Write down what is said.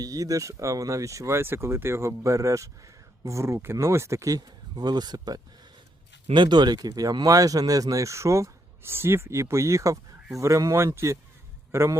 Їдеш, а вона відчувається, коли ти його береш в руки. Ну, ось такий велосипед. Недоліків я майже не знайшов, сів і поїхав в ремонті.